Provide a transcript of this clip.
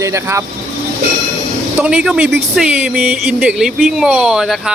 เลยนะครับ ตรงนี้ก็มีบิ๊กซีมี Index Living Mall นะครั